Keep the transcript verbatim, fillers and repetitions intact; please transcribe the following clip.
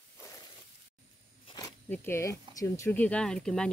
이렇게 지금 줄기가 이렇게 많이.